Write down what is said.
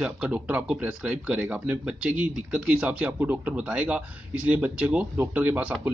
आपका डॉक्टर आपको प्रेस्क्राइब करेगा। अपने बच्चे की दिक्कत के हिसाब से आपको डॉक्टर बताएगा, इसलिए बच्चे को डॉक्टर के पास आपको।